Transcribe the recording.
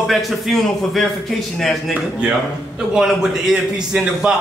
Up at your funeral for verification, ass nigga. Yeah. The one with the earpiece in the box.